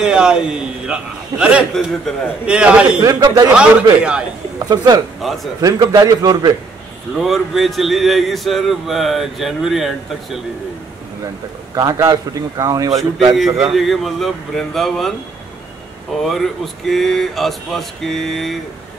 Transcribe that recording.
अरे फिल्म कब जा रही है फ्लोर पे? अशोक सर, हाँ सर। फिल्म कब जा रही है फ्लोर पे? फ्लोर पे चली जाएगी सर, जनवरी एंड तक चली जाएगी। कहाँ कहाँ शूटिंग कहाँ होने वाली? शूटिंग एक ही जगह, मतलब वृंदावन और उसके आसपास के।